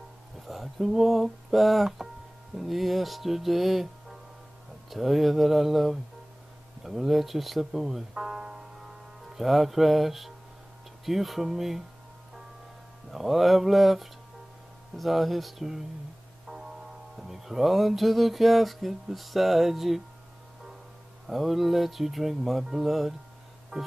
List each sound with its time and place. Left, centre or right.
0.5 s music: centre
6.8 s speech: centre
9.3 s music: centre
13.1 s music: centre
17.2 s music: centre
21.3 s music: centre
23.7 s music: centre